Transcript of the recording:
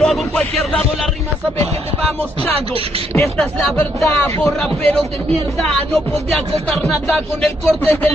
Lo hago en cualquier lado, la rima sabes que te va mostrando. Esta es la verdad, vos rapero de mierda, no podía contar nada con el corte del